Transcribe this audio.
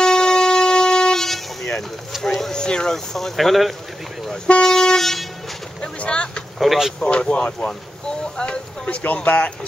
On the end of 3 0 5. Hang on, no. Who was that? Hold it. 4051. 4051. It's gone back.